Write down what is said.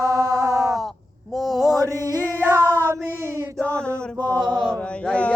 মরি আমি তোর।